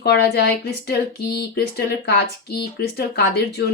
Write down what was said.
করা যায়, ক্রিস্টাল কি, ক্রিস্টালের কাজ কি, ক্রিস্টাল কাদের জন্য।